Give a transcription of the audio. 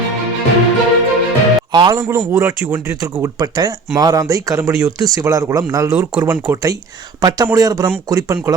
ஆலங்குளம் ஊராட்சி ஒன்றியத்திற்கு உட்பட்ட மாராந்தை, கரும்புலியூத்து, சிவலார்குளம், நல்லூர், குருவன்கோட்டை, பட்டமுடையார்புரம், குறிப்பன்குளம்,